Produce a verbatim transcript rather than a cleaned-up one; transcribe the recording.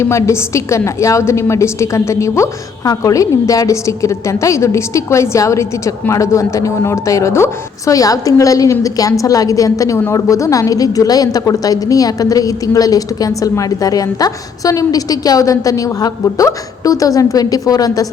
ನಿಮ್ಮ ಡಿಸ್ಟಿಕ್ಕನ್ನು, ಯಾವುದು ನಿಮ್ಮ ಡಿಸ್ಟಿಕ್ ಅಂತ ನೀವು ಹಾಕೊಳ್ಳಿ, ನಿಮ್ದು ಯಾವ ಡಿಸ್ಟಿಕ್ ಇರುತ್ತೆ ಅಂತ. ಇದು ಡಿಸ್ಟಿಕ್ ವೈಸ್ ಯಾವ ರೀತಿ ಚೆಕ್ ಮಾಡೋದು ಅಂತ ನೀವು ನೋಡ್ತಾ ಇರೋದು. ಸೊ ಯಾವ ತಿಂಗಳಲ್ಲಿ ನಿಮ್ಮದು ಕ್ಯಾನ್ಸಲ್ ಆಗಿದೆ ಅಂತ ನೀವು ನೋಡ್ಬೋದು. ನಾನಿಲ್ಲಿ ಜುಲೈ ಅಂತ ಕೊಡ್ತಾ ಇದ್ದೀನಿ, ಯಾಕಂದರೆ ಈ ತಿಂಗಳಲ್ಲಿ ಎಷ್ಟು ಕ್ಯಾನ್ಸಲ್ ಮಾಡಿದ್ದಾರೆ ಅಂತ. ಸೊ ನಿಮ್ಮ ಡಿಸ್ಟಿಕ್ ಯಾವುದಂತ ನೀವು ಹಾಕ್ಬಿಟ್ಟು two thousand twenty four ಅಂತ.